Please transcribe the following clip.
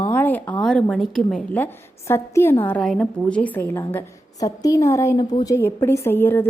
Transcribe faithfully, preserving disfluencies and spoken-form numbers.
மாலை ஆறு மணிக்கு மேலே சத்தியநாராயண பூஜை செய்யலாங்க. சத்தியநாராயண பூஜை எப்படி செய்யறது?